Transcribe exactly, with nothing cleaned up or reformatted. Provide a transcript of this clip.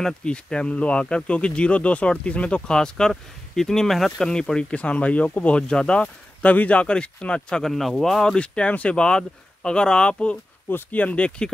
मेहनत की इस टाइम लो आकर, क्योंकि जीरो दो सौ अड़तीस में तो खासकर इतनी मेहनत करनी पड़ी किसान भाइयों को बहुत ज़्यादा, तभी जाकर इतना अच्छा गन्ना हुआ। और इस टाइम से बाद अगर आप उसकी अनदेखी।